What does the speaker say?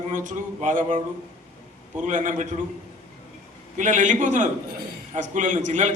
వచ్చుడు, బాధపడు, పురుగులు అన్నం పెట్టుడు, పిల్లలు వెళ్ళిపోతున్నారు ఆ స్కూళ్ళ నుంచి. ఇళ్ళ.